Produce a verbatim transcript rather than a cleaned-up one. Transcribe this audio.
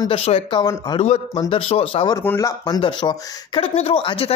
પંદરસો એકાવન, હળવદ પંદરસો, સાવરકુંડલા પંદરસો. ખેડૂત મિત્રો, આજે.